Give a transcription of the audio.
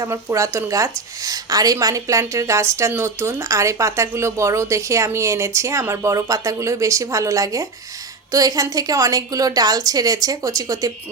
আমার পুরাতন গাছ, আর এই মানি প্ল্যান্টের গাছটা নতুন। আর এই পাতাগুলো বড় দেখে আমি এনেছি, আমার বড় পাতাগুলোই বেশি ভালো লাগে। তো এখান থেকে অনেকগুলো ডাল ছেড়েছে, কচি কচি।